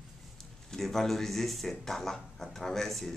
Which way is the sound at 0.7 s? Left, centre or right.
Centre.